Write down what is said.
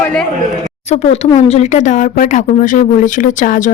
So প্রথম অঞ্জলিটা দেওয়ার পর ঠাকুরমশাই বলেছিল চা জল।